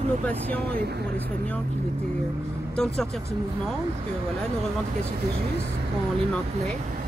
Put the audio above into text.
Nos patients et pour les soignants qu'il était temps de sortir de ce mouvement, que voilà, nos revendications étaient justes, qu'on les maintenait.